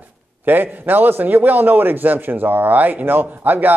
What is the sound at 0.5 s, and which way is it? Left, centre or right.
A man's voice, right.